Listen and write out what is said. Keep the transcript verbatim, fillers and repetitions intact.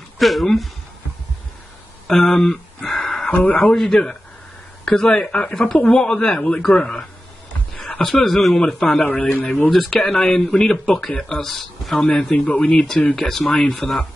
Boom. Um, how, how would you do it? Because, like, if I put water there, will it grow? I suppose there's only one way to find out, really, isn't there? We'll just get an iron. We need a bucket, that's our main thing, but we need to get some iron for that.